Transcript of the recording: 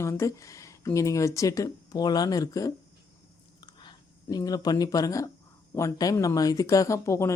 வந்து இங்கே நீங்கள் வச்சுட்டு போகலான்னு இருக்குது. நீங்களும் பண்ணி பாருங்கள். ஒன் டைம் நம்ம இதுக்காக போகணும்.